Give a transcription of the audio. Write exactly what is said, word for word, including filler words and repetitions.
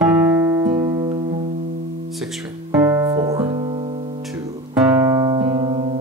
Sixth string, four, two.